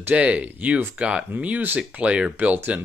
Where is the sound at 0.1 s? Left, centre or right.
Right.